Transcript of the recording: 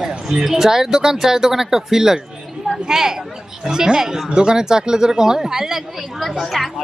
চায়ের দোকান একটা ফিল আসবে। হ্যাঁ সেটাই, দোকানে চা খেলে যেরকম হয় ভালো লাগবে এগুলোতে চা।